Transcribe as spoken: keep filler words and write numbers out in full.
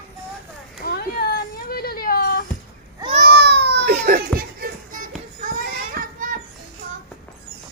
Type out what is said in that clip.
Hayır, niye böyle oluyor?